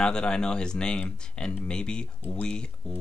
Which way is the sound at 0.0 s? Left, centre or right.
Centre.